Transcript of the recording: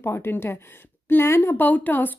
Important है। Plan about task.